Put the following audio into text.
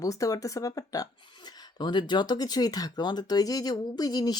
বুঝতে পারতেছো ব্যাপারটা? তোমাদের যত কিছুই থাক, তোমাদের তো এই যে উবি জিনিস।